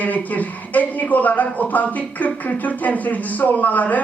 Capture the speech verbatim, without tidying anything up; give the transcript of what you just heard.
Gerekir. Etnik olarak otantik Kürt kültür temsilcisi olmaları.